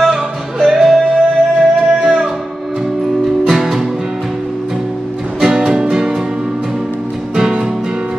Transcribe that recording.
Of the Lamb.